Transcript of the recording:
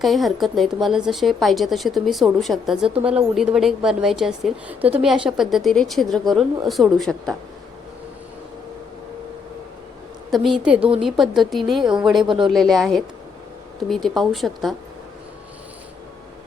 काही हरकत नाही, तुम्हाला जसे पाहिजे तसे तुम्ही सोडू शकता. जर तुम्हाला उडीद वडे बनवायचे असतील तर तुम्ही अशा पद्धतीने छिद्र करून सोडू शकता. तर मी इथे दोन्ही पद्धतीने वडे बनवलेले आहेत, तुम्ही इथे पाहू शकता.